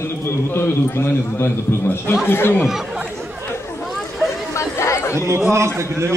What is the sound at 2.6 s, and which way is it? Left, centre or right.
Speech, centre.